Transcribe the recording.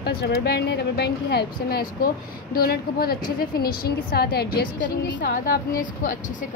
पास rubber band है, rubber band की help से मैं इसको डोनट को बहुत अच्छे से फिनिशिंग के साथ एडजस्ट करूँगी। साथ आपने इसको अच्छे से।